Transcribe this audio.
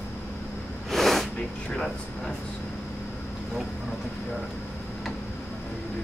Make sure that's nice. Nope, I don't think you got it. You do.